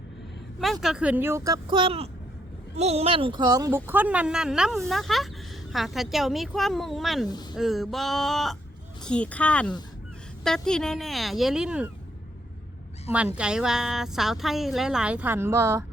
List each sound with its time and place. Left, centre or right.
0.6 s a woman's voice: centre
13.1 s a woman's voice: centre